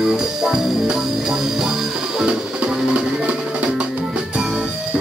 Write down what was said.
(no speech)